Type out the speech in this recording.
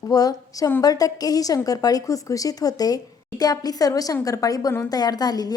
व 100% ही शंकरपाळी खुसखुशीत होते. इथे आपली सर्व शंकरपाळी बनवून तयार झालेली.